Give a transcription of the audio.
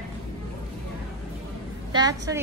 That's an